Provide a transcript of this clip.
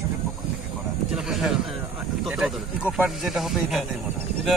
পক্ষ থেকে করা। জেলা প্রশাসনের তত্ত্বাবধানে। ইকো পার্ক যেটা হবে এটাতেই মনে হয়। এটা।